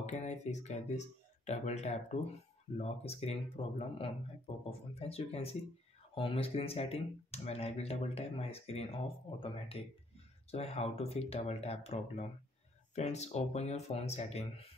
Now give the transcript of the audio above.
Can I fix this double tap to lock screen problem on my Pocophone? Friends, you can see home screen setting. When I will double tap, my screen off automatic. So how to fix double tap problem? Friends, open your phone setting.